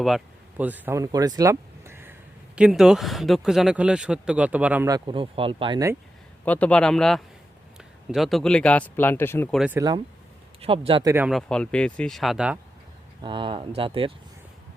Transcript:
গতবার প্রতিস্থাপন করেছিলাম, কিন্তু দুঃখজনক হলেও সত্য, গতবার আমরা কোনো ফল পাই নাই। গতবার আমরা যতগুলি গাছ প্লান্টেশন করেছিলাম সব জাতেরই আমরা ফল পেয়েছি, সাদা জাতের।